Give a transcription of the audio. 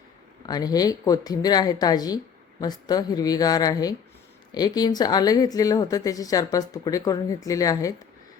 आणि हे कोथिंबीर आहे ताजी, मस्त हिरवीगार आहे. 1 इंच आलं घेतलेलं होतं, त्याचे 4-5 तुकडे करून घेतलेले आहेत.